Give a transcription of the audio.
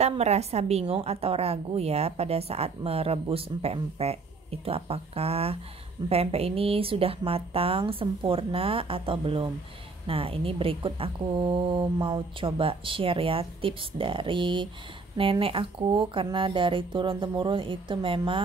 Kita merasa bingung atau ragu ya pada saat merebus empek-empek itu, apakah empek-empek ini sudah matang sempurna atau belum. Nah, ini berikut aku mau coba share ya tips dari nenek aku, karena dari turun-temurun itu memang.